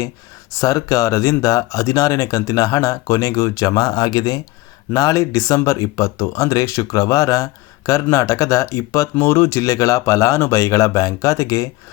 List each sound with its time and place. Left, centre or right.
0.6 s speech: left
4.9 s speech: left